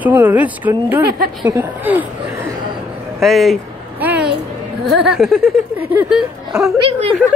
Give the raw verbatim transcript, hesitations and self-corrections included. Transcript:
So, na rin, scandal. Hey. Hey.